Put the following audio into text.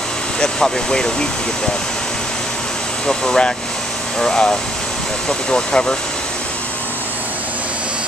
That'd probably wait a week to get the filter rack or filter door cover.